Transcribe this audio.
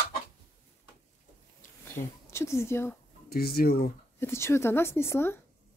Что ты сделал? Ты сделал. Это что, это она снесла?